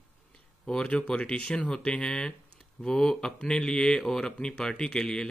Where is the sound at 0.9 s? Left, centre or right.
Left.